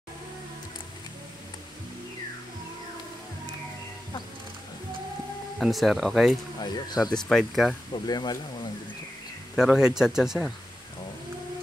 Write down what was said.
Ano sir, okay? Ayos. Satisfied ka? Problema lang, walang ginto. Pero headshot yan sir. Oo.